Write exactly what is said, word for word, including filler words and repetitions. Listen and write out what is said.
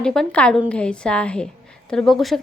पण काढून घ्यायचं आहे. तर बघू शकता.